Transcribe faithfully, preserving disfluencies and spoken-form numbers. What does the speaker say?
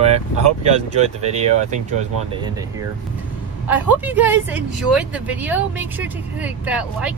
Anyway, I hope you guys enjoyed the video. I think Joy's wanting to end it here. I hope you guys enjoyed the video. Make sure to click that like